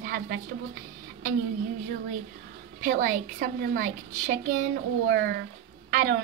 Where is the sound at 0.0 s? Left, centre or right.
Right.